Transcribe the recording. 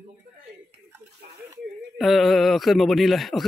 เออ ขึ้นมาบนนี้เลยเอา